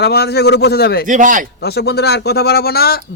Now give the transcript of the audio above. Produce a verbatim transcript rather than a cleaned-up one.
বাংলাদেশে গরু পৌঁছে যাবে। জি ভাই। দর্শক বন্ধুরা, আর কথা বাড়াবো না।